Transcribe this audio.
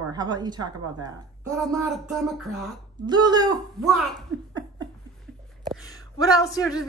How about you talk about that? But I'm not a Democrat. Lulu! What? What else do you have to